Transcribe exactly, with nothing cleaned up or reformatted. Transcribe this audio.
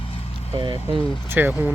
હવે શું છે, શું.